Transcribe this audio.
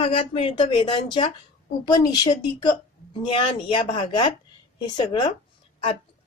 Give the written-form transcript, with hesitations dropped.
भागात मिळतं? वेदांच्या उपनिषदिक ज्ञान या भागात हे सगळं.